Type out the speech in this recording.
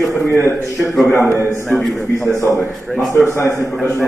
Oferuje trzy programy studiów biznesowych: Master of Science in Professional